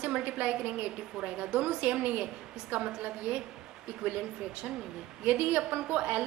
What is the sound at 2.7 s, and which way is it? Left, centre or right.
Speech, right.